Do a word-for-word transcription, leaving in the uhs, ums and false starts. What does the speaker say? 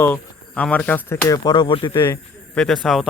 আমার কাছ থেকে পরবর্তীতে পেতে চাও।